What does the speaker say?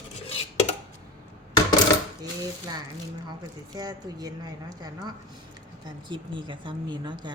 เก็บล้างอันนี้แม่หอมก็สิแช่ตู้เย็นไว้เนาะจ้ะเนาะ ตอนคลิปนี้ก็ซ้ำนี้เนาะจ้ะ